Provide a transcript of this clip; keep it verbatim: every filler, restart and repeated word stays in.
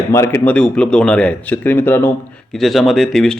मार्केटमध्ये उपलब्ध होणारे आहेत शेतकरी मित्रांनो, की ज्याच्यामध्ये तेवीस.